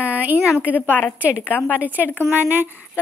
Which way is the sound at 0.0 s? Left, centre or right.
Right.